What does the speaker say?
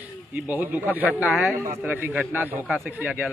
ये बहुत दुखद घटना है। इस तरह की घटना धोखा से किया गया।